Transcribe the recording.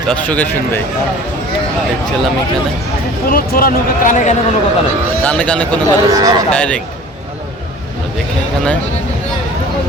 দর্শকে শুনবে। দেখছিলাম এখানে। কোনো চোরা নুকে কানে কানে কোনো কথা নাই। কানে কানে কোনো কথা, ডাইরেক্ট। দেখি এখানে।